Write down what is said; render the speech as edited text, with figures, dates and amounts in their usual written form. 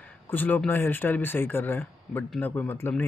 कुछ लोग अपना हेयर स्टाइल भी सही कर रहे हैं, बट इतना कोई मतलब नहीं।